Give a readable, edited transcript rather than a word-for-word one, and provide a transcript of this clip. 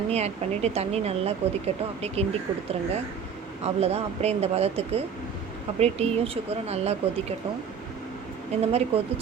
தண்ணி ஆட் பண்ணிவிட்டு தண்ணி நல்லா கொதிக்கட்டும். அப்படியே கிண்டி கொடுத்துருங்க. அவ்வளோதான். அப்படியே இந்த பதத்துக்கு அப்படியே டீயும் சுகரும் நல்லா கொதிக்கட்டும். இந்த மாதிரி.